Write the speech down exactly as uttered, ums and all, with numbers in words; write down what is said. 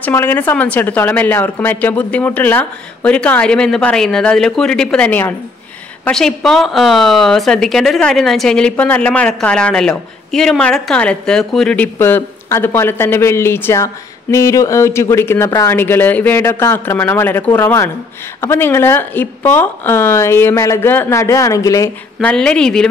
പച്ചമുളകിനെ സംബന്ധിച്ചിടത്തോളം എല്ലാവർക്കും ഏറ്റവും ബുദ്ധിമുട്ടുള്ള ഒരു കാര്യം എന്ന് പറയുന്നത് അതിൽ കുരുടിപ്പ് തന്നെയാണ്. പക്ഷേ ഇപ്പോൾ ശ്രദ്ധിക്കേണ്ട ഒരു കാര്യം എന്താണെന്ന് വെച്ച് കഴിഞ്ഞാൽ ഇപ്പോൾ നല്ല മഴക്കാലമാണല്ലോ. ഈ ഒരു മഴക്കാലത്ത് കുരുടിപ്പ്, അതുപോലെ തന്നെ വെള്ളീച്ച, നീര് ഊറ്റി കുടിക്കുന്ന പ്രാണികൾ, ഇവയുടെ ഒക്കെ ആക്രമണം വളരെ കുറവാണ്. അപ്പോൾ നിങ്ങൾ ഇപ്പോൾ ഈ മിളക് നടുകയാണെങ്കിൽ നല്ല രീതിയിൽ